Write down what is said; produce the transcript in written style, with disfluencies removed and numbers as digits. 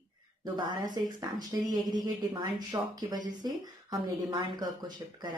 दोबारा से expansionary aggregate demand shock की वजह से हमने डिमांड कर्व को शिफ्ट करा।